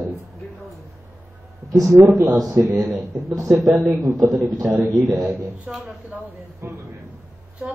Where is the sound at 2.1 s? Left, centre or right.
Right.